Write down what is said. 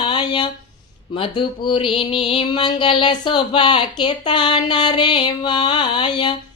મધુપુરીની મંગલ શોભા કેતા ન રેવાય.